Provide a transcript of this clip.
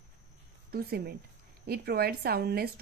To cement. It provide soundness.